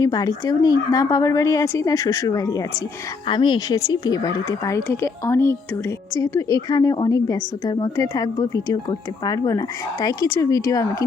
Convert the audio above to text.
বাড়িতেও নেই, না বাবার বাড়ি আছি না শ্বশুর বাড়ি আছি। আমি এসেছি বিয়ে বাড়িতে, বাড়ি থেকে অনেক দূরে। যেহেতু এখানে অনেক ব্যস্ততার মধ্যে থাকবো, ভিডিও করতে পারবো না, তাই কিছু ভিডিও আমি।